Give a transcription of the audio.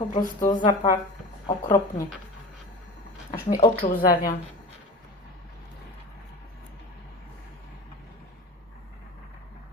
Po prostu zapach okropnie. Aż mi oczy łzawią.